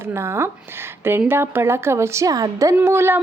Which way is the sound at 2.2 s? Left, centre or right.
Right.